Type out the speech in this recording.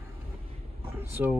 So